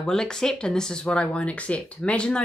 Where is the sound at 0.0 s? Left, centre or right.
Centre.